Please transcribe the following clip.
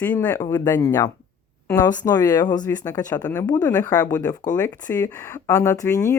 Видання. На основі я його, звісно, качати не буду, нехай буде в колекції. А на твіні.